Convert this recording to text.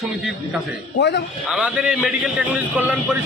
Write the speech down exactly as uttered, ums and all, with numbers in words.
সমিতির কাছে। আমাদের এই মেডিকেল টেকনোলজি কল্যাণ পরিষদ।